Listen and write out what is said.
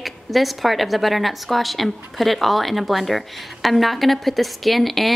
This part of the butternut squash and put it all in a blender. I'm not gonna put the skin in.